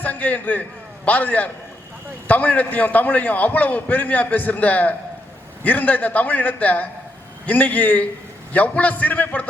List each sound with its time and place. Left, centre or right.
0.0 s a man's voice: left